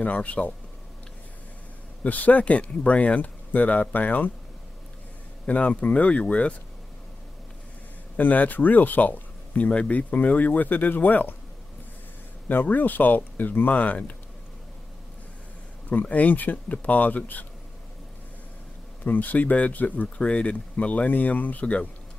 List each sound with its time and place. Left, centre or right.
0.0 s speech: left
2.0 s speech: left
5.5 s speech: left
8.2 s speech: left
12.4 s speech: left
15.9 s speech: left
19.0 s speech: left